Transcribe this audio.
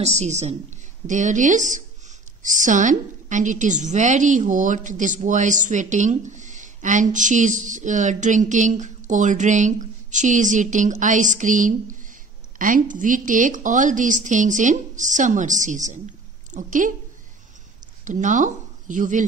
Season. There is sun and it is very hot. This boy is sweating and she is drinking cold drink. She is eating ice cream, and we take all these things in summer season. Okay. So now you will